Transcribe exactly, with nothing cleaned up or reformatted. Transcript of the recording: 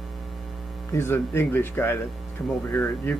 He's an English guy that come over here. You.